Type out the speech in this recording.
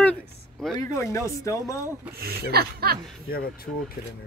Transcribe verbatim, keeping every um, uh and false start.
Well, you're going no stomo? You have a, you have a toolkit in there.